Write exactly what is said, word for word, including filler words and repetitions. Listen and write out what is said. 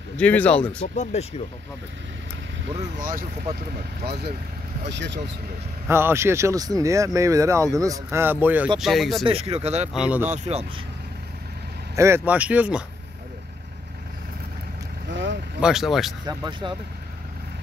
Ceviz aldınız. Toplam beş kilo. Toplam beş kilo. Buranın ağaçları kopartırım ben. Taze aşıya çalışsınlar. Ha, aşıya çalışsın diye meyveleri aldınız. Ha, boya şeye gitsin diye. Toplamında beş kilo kadar bir Anladım. mahsul almış. Evet, başlıyoruz mu? Ha, Başla başla. Sen başla abi.